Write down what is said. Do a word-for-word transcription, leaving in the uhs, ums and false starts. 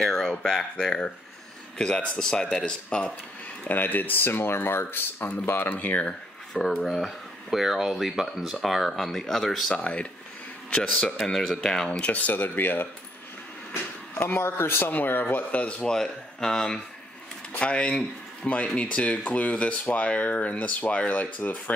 arrow back there, because that's the side that is up. And I did similar marks on the bottom here for uh, where all the buttons are on the other side, just so, and there's a down, just so there'd be a, a marker somewhere of what does what. Um, I might need to glue this wire and this wire like to the frame.